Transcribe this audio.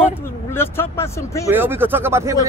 Let's talk about San Pedro. Well, we could talk about Pedro.